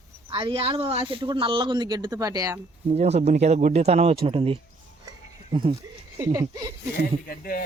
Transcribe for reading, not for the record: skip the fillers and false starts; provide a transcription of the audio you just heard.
అది ఆడ బావ, ఆ చెట్టు కూడా నల్లగా ఉంది గడ్డితో పాటే. నిజం సుబ్బు, నీకు ఏదో గుడ్డితనం వచ్చినట్టుంది.